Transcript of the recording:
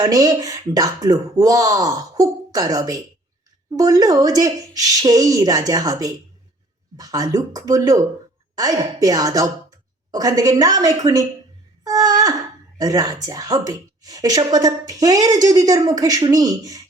ডাকলো হুয়া হুক্কা রবে, বলল যে সেই রাজা হবে। ভালুক বলল, আই বেয়াদব, ওখান থেকে নাম এক্ষুনি। আহ, রাজা হবে, এসব কথা ফের যদি তোর মুখে শুনি।